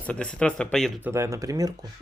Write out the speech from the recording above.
10 раз, так поеду тогда я на примерку.